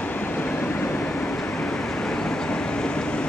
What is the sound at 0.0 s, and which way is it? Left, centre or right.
Vehicle, left.